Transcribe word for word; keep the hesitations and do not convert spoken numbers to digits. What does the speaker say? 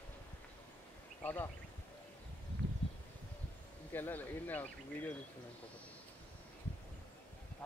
కాదా ఇంకెళ్ళాలి, ఏంటి వీడియో తీస్తున్నా ఇంకొకటి.